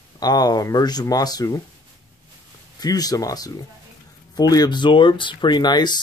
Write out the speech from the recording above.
Ah, Merged Zamasu. Fused Zamasu. Fully absorbed. Pretty nice.